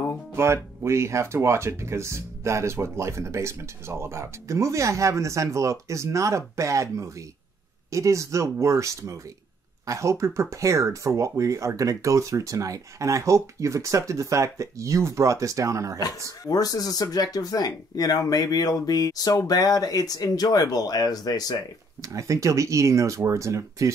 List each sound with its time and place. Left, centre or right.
0.8 s speech: right
16.3 s speech: left
22.0 s speech: right